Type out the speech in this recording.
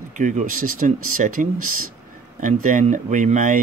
Google Assistant settings, and then we may